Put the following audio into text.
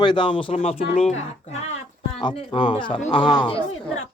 ఇదా ముసలమ్మ సుబ్బులు? సరే.